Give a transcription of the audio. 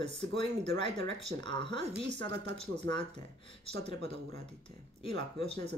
Going in the right direction, aha, vi sada tačno znate šta treba da uradite. Ili ako još ne znate.